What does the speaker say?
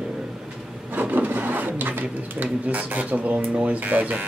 Let me give this baby just a little noise buzzer.